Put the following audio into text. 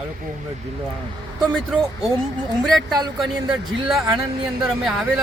તાલુકો ઉમરેઠ, જિલ્લો આણંદ. તો મિત્રો, ઉમરેઠ તાલુકાની અંદર, જિલ્લા આણંદની અંદર અમે આવેલા.